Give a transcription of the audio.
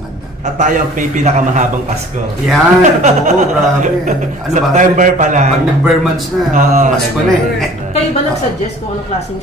Handa. At tayo ang may pinakamahabang Pasko. Yan, oo, grabe. Ano ba? September pa lang. Pag nag-ber months na, Oo, Pasko na eh. Kayo ba nag-suggest kung anong klaseng